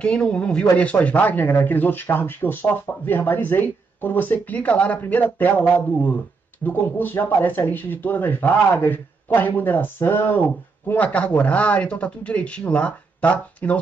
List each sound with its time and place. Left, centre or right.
0.0 s speech: centre